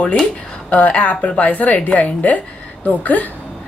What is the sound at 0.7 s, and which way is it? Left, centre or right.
A woman's voice, left.